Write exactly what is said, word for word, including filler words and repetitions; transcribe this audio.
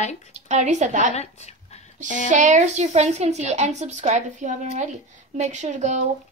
Like, I already said that. Comment, share so your friends can see, and subscribe if you haven't already. Make sure to go.